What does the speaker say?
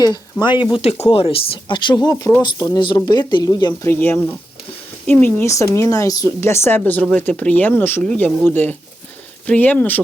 Має бути користь. А чого просто не зробити людям приємно? І мені самі навіть для себе зробити приємно, що людям буде приємно, що.